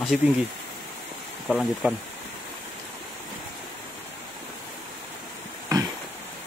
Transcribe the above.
Masih tinggi. Kita lanjutkan.